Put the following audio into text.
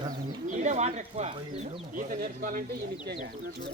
ఈడే వాటర్ ఎక్కువ. ఈత నేర్చుకోవాలంటే ఈ నిత్యంగా.